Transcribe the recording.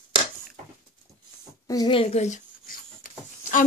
It's really good.